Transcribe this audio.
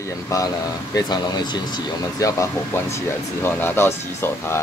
盐巴呢非常容易清洗，我们只要把火关起来之后，拿到洗手台。